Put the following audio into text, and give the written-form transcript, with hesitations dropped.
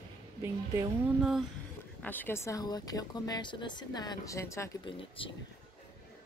21. Acho que essa rua aqui é o comércio da cidade, gente. Olha que bonitinho.